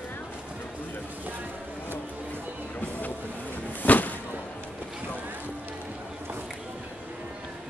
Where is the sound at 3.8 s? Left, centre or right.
Left.